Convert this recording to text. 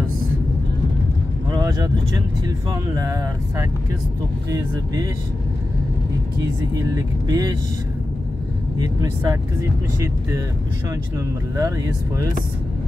Murojaat uchun telefonlar 8 905 255 78 77. Ishonch nomerlar 100%.